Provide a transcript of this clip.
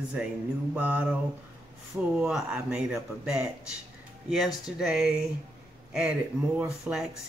This is a new bottle full. I made up a batch yesterday, added more flax.